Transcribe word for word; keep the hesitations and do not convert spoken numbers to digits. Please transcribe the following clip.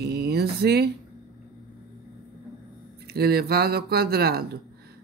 quinze elevado ao quadrado.